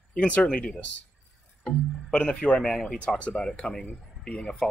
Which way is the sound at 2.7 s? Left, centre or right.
Centre.